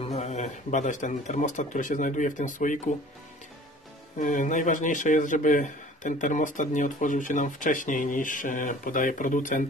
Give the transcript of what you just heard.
Badać ten termostat, który się znajduje w tym słoiku. Najważniejsze jest, żeby ten termostat nie otworzył się nam wcześniej niż podaje producent.